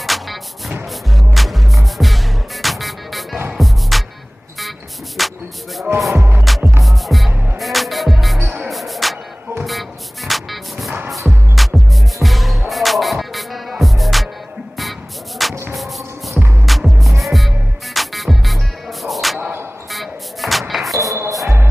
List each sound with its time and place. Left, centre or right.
0.0 s music: centre
4.6 s a sound: centre
6.1 s music: right
6.8 s music: centre
7.2 s music: right
7.5 s music: centre